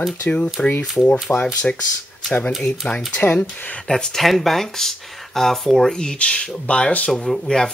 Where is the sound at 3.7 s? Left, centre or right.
Centre.